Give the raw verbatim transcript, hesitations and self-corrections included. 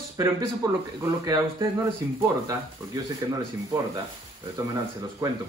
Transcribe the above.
Pero empiezo por lo que, con lo que a ustedes no les importa, porque yo sé que no les importa, pero de todas maneras se los cuento.